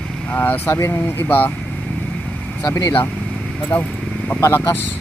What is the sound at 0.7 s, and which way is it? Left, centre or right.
Speech, left.